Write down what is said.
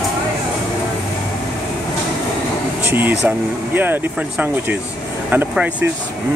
Cheese and yeah, different sandwiches. And the prices,